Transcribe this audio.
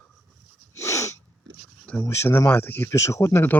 Тому що немає таких пішохідних дорог.